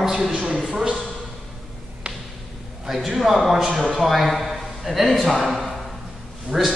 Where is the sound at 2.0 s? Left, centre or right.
Right.